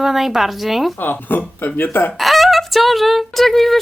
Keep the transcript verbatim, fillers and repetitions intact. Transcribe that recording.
Najbardziej. O, no, pewnie te. A, w ciąży! Jak mi.